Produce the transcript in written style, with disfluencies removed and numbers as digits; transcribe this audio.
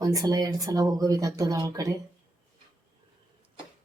ಒಂದು ಸಲ ಎರಡು ಸಲ ಹೋಗಬೇಕಾಗ್ತದೆ ಅವಳ ಕಡೆ.